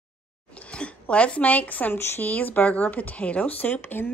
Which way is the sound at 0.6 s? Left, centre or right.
Centre.